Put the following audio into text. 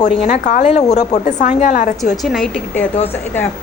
போகிறீங்கன்னா காலையில் ஊற போட்டு சாயங்காலம் அரைச்சி வச்சு நைட்டுக்கிட்ட தோசை இதை.